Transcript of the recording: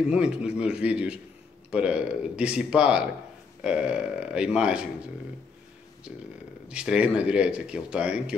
Muito nos meus vídeos para dissipar a imagem de extrema-direita que ele tem, que